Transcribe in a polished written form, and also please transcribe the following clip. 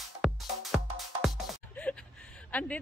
Andito.